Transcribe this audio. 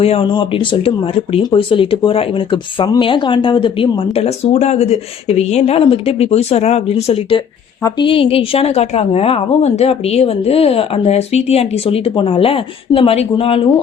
ஆகணும் அப்படின்னு சொல்லிட்டு மறுபடியும் போய் சொல்லிட்டு போறா. இவனுக்கு செம்மையா காண்டாவது, அப்படியே மண்டெல்லாம் சூடாகுது. இவ ஏன்டா நம்ம கிட்ட இப்படி போய் சொல்றா அப்படின்னு சொல்லிட்டு அப்படியே இங்க இஷானை காட்டுறாங்க. அவன் வந்து அப்படியே வந்து அந்த ஸ்வீட்டி ஆண்டி சொல்லிட்டு போனால இந்த மாதிரி குணாலும்